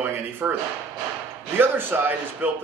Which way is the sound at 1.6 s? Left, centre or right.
Right.